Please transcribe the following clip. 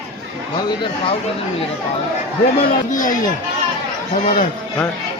भाऊ, इधर पाव किधर मिलेगा, पाव? वो मैं नहीं आई है हमारा। हाँ।